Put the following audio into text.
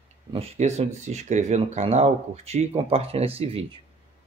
Não esqueçam de se inscrever no canal, curtir e compartilhar esse vídeo.